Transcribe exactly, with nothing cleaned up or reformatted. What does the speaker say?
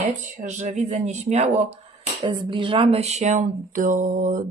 Że widzę, nieśmiało zbliżamy się do.